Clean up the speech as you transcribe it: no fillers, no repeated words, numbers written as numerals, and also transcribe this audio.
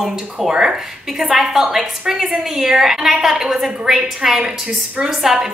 Home decor because I felt like spring is in the air and I thought it was a great time to spruce up.